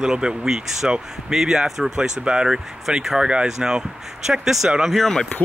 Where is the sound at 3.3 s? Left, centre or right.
Right.